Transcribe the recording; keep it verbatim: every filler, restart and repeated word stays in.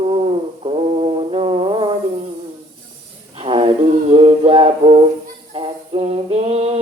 কোনো দিন হারিয়ে যাব একদিন।